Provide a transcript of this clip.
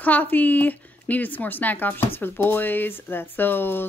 Coffee. Needed some more snack options for the boys. That's those.